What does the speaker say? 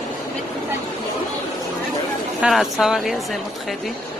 და რაც მთავარია ზემოთ ხედი.